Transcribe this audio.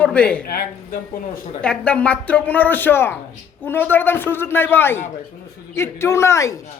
পড়বে? একদম 1500 টাকা। একদম মাত্র 1500। কোনো দরদাম সুযোগ নাই ভাই? না ভাই, কোনো সুযোগ একটু নাই। না।